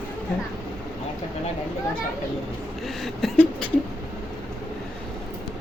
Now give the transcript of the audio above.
আর একটা বেলা ঢাললে সব খাইয়ে।